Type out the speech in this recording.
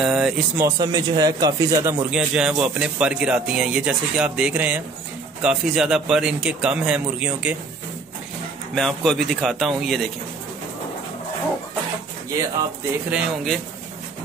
इस मौसम में जो है काफ़ी ज़्यादा मुर्गियां जो हैं वो अपने पर गिराती हैं। ये जैसे कि आप देख रहे हैं काफ़ी ज़्यादा पर इनके कम हैं मुर्गियों के। मैं आपको अभी दिखाता हूँ, ये देखें, ये आप देख रहे होंगे।